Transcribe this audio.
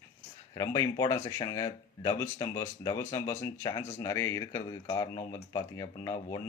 ரொம்ப important செக்ஷனுங்க. Doubles நம்பர்ஸ்ன்னு chances நிறைய இருக்கிறதுக்கு காரணம் வந்து பார்த்தீங்க அப்படின்னா 1.